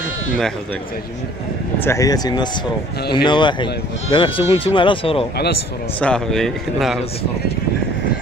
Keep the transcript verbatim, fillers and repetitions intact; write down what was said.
الله يحفظك. تحياتي الناس صفرو والنواحي. دابا حسبوا أنتم على صفرو. على صفرو. صافي. الله يحفظك.